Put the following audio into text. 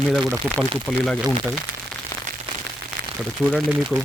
మీద కూడా కుప్పలు కుప్పలు ఇలాగే ఉంటుంది. ఇక్కడ చూడండి, మీకు.